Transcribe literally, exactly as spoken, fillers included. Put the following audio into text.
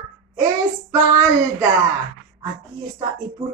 Espalda. Aquí está. ¿Y por